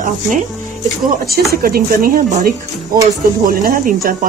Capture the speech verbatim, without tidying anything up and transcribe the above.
आपने इसको अच्छे से कटिंग करनी है बारीक और उसको धो लेना है तीन चार पाँच।